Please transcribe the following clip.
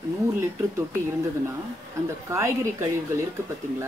100 litre தொட்டி இருந்ததுன்னா அந்த காய்கறி கழிவுகள் இருக்கு பார்த்தீங்களா?